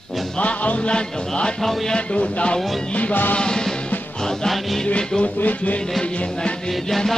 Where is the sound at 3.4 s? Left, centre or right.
Left.